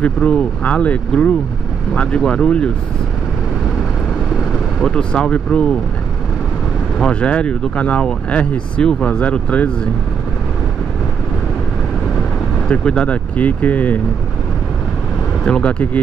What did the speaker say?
Pro Alegru, lá de Guarulhos. Outro salve pro Rogério, do canal R Silva 013. Tem cuidado aqui que tem lugar aqui que